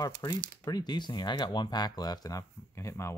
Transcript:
Pretty decent here. I got one pack left, and I can hit my